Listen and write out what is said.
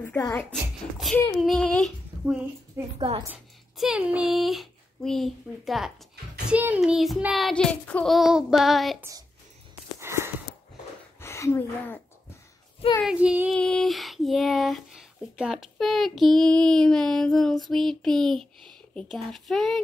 We've got Timmy. We've got Timmy. We've got Timmy's magical butt. And we got Fergie. Yeah, we got Fergie, my little sweet pea. We got Fergie.